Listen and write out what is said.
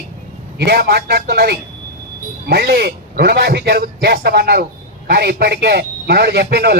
ఇదే మాట్లాడుతున్నది. మళ్ళీ రుణమాఫీ చేస్తామన్నారు. కానీ ఇప్పటికే మనోడు చెప్పిండు.